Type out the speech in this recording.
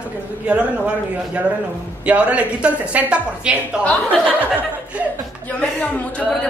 Porque ya lo renovaron, y yo, ya lo renovamos. Y ahora le quito el 60%. Yo me río mucho porque,